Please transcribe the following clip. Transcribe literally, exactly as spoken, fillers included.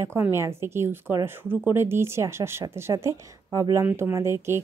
দেখো আমি আজ থেকে ইউজ করা শুরু করে দিয়েছি আসার সাথে সাথে। ভাবলাম তোমাদেরকে।